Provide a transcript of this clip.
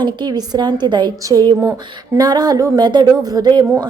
విశ్రాంతి దయచేయుము. నరాలు, మెదడు, హృదయము.